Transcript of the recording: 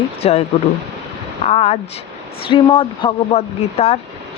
জয়গুরু। আজ শ্রীমদ্ ভগবদ্গীতার